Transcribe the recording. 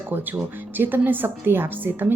શકો છો, જે તમને શક્તિ આપશે. તમે.